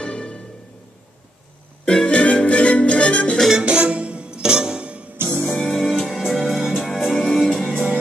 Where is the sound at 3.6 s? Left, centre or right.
Right.